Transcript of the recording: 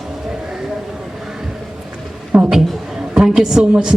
Okay, thank you so much.